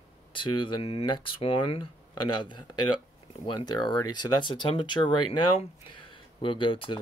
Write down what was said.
To the next one. Oh, no, it went there already. So that's the temperature right now. We'll go to the